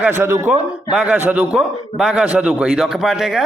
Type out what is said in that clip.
చదువుకో, బాగా చదువుకో, బాగా చదువుకో. ఇది ఒక్క పాటేగా.